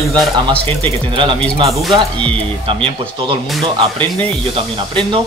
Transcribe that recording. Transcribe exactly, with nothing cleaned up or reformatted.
Ayudar a más gente que tendrá la misma duda y también pues todo el mundo aprende y yo también aprendo.